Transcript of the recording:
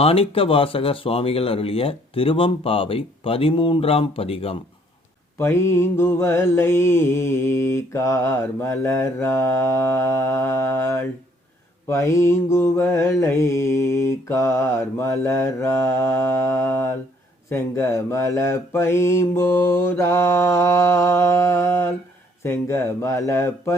மாணிக்கவாசகர் சுவாமிகள் அருளிய திருவெம்பாவை 13ஆம் பதிகம். பைங்குவலை கார்மலராள், பைங்குவலை கார்மலரால், செங்கமல பைம்போதால், செங்கமல.